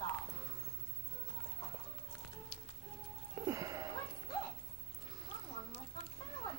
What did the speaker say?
What's this? Someone left a.